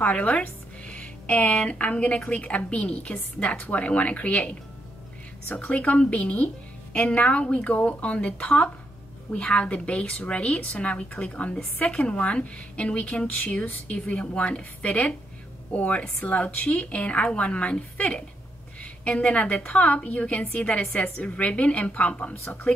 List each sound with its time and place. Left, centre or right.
0.0 s a woman's voice: left
5.6 s a woman's voice: left